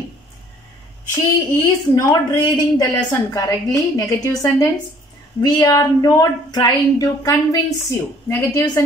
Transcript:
She is not reading the lesson correctly. Negative sentence. We are not trying to convince you. Negative sentence.